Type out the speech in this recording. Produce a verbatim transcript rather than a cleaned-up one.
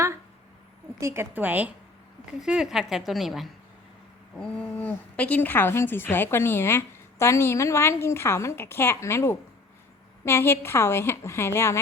ที่กระตวย คือคือคักแต่ตัวนี้มัน โอ้ไปกินข้าวแห่งสีสวยกว่านี้นะ ตอนนี้มันหวานกินข้าวมันกะแคะแม่ลูก แม่เฮ็ดข้าวไว้ให้ให้แล้วแม่